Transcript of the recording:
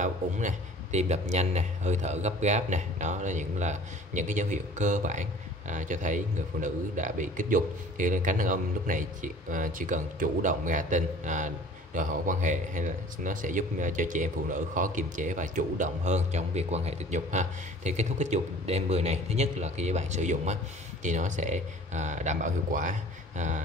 Úng nè, tim đập nhanh nè, hơi thở gấp gáp nè, đó là những cái dấu hiệu cơ bản cho thấy người phụ nữ đã bị kích dục. Thì cánh đàn ông lúc này chỉ cần chủ động gà tình, đòi hỏi quan hệ, hay là nó sẽ giúp cho chị em phụ nữ khó kiềm chế và chủ động hơn trong việc quan hệ tình dục ha. Thì cái thuốc kích dục DM10 này, thứ nhất là khi bạn sử dụng á, thì nó sẽ đảm bảo hiệu quả.